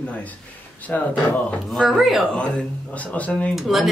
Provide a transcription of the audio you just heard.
Nice. Shout out to For real. London. What's her name? London.